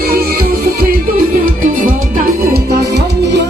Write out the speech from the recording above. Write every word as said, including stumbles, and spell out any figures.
Estou sofrendo tanto, volta por favor.